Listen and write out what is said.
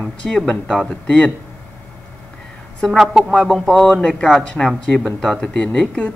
ជាបន្តទៅទៀត។ សម្រាប់ពុកម៉ែបងប្អូនដែលកើតឆ្នាំជាបន្តទៅទៀតនេះគឺ